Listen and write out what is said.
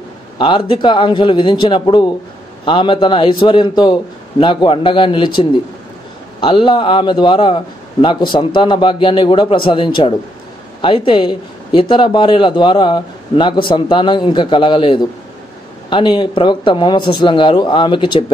ఆర్థిక ఆంక్షలు విధించినప్పుడు ఆమె తన ఐశ్వర్యంతో నాకు అండగా నిలిచింది. అల్లా ఆమె ద్వారా నాకు సంతాన భాగ్యాన్ని కూడా ప్రసాదించాడు. అయితే ఇతర భార్యల ద్వారా నాకు సంతానం ఇంకా కలగలేదు అని ప్రవక్త ముహమ్మద్ సల్లం గారు ఆమెకి చెప్పారు.